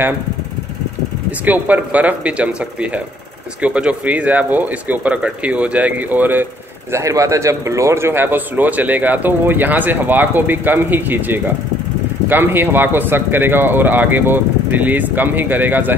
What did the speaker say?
इसके ऊपर बर्फ़ भी जम सकती है, इसके ऊपर जो फ्रीज है वो इसके ऊपर इकट्ठी हो जाएगी। और जाहिर बात है जब ब्लोअर जो है वो स्लो चलेगा तो वो यहाँ से हवा को भी कम ही खींचेगा, कम ही हवा को सक करेगा और आगे वो रिलीज़ कम ही करेगा।